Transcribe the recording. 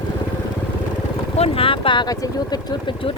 คนหาปลาก็จะอยู่เป็นจุดเป็นจุด